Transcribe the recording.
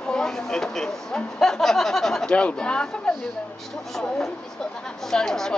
Delba. Stop swearing. He's got the hat on.